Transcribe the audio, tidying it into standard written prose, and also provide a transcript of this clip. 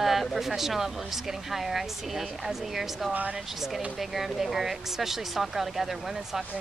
Professional level just getting higher. I see as the years go on, it's just getting bigger and bigger, especially soccer altogether, women's soccer.